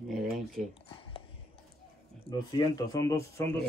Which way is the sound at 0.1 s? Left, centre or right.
Centre.